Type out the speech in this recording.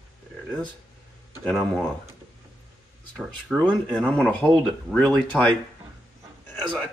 There it is. And I'm gonna start screwing, and I'm gonna hold it really tight as I